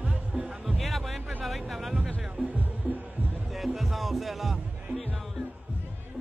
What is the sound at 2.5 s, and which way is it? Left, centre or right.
Music, right.